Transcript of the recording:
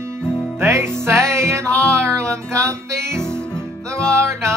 They say in Harlem comfies there are no